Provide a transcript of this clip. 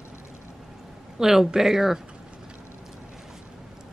Little bigger.